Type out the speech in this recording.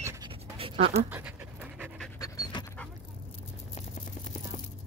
Uh-uh.